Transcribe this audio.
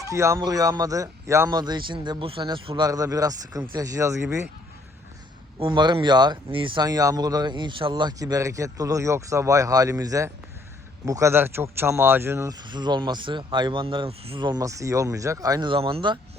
Yağmur yağmadı. Yağmadığı için de bu sene sularda biraz sıkıntı yaşayacağız gibi. Umarım yağar. Nisan yağmurları inşallah ki bereketli olur. Yoksa vay halimize. Bu kadar çok çam ağacının susuz olması, hayvanların susuz olması iyi olmayacak. Aynı zamanda